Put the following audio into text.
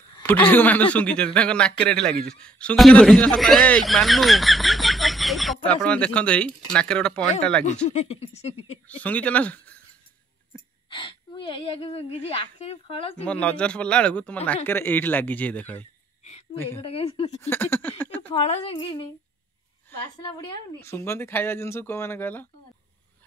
ଫୁଟିଟିକୁ ମାନୁ ଶୁଙ୍ଘିଛନ୍ତି, ତାଙ୍କ ନାକରେ ଏଠି ଲାଗିଛି। ଶୁଙ୍ଘିଛ ନା ଶୁଙ୍ଘିଛ ସତ? ଏଇ ମାନୁ, ତ ଆପଣମାନେ ଦେଖନ୍ତୁ, ଏଇ ନାକରେ ଗୋଟେ ପଏଣ୍ଟଟା ଲାଗିଛି। ଶୁଙ୍ଘିଛ ନା? ମୁଁ ଏଇଆକୁ ଶୁଙ୍ଘିଛି, ଆଖିରେ ଫଳ। ମୋ ନଜର ପଡ଼ିଲା ବେଳକୁ ତୁମ ନାକରେ ଏଇଠି ଲାଗିଛି, ଏଇ ଦେଖ ଏଇ। ମୁଁ ଏଇଗୁଟା କାଇଁ ଫଳ ଶୁଙ୍ଘିନି, ବାସ୍ନା ବଢିଆ ହଉନି। ଶୁଙ୍ଘନ୍ତି ଖାଇବା ଜିନିଷ କୋଉମାନେ କହିଲ?